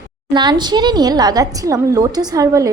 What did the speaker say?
স্নান সেরে নিয়ে লাগাচ্ছিলাম লোটাস হার্বালের।